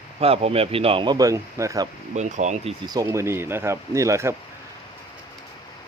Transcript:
พาพ่อแม่พี่น้องมาเบิงนะครับ เบิงของที่สิส่งมื้อนี้นะครับ นี่แหละครับ